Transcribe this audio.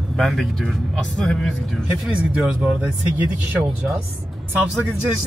Ben de gidiyorum. Aslında hepimiz gidiyoruz. Hepimiz gidiyoruz bu arada. 7 kişi olacağız. Samsun'a gideceğiz.